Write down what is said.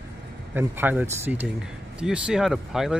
And pilot seating. Do you see how the pilot